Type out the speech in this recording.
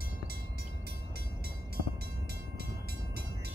(no speech)